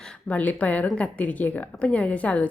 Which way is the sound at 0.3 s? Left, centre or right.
Centre.